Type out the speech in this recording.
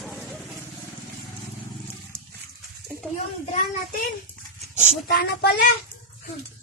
Ito yung dra natin. Buta na pala.